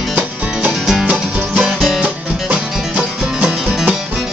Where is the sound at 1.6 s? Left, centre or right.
Centre.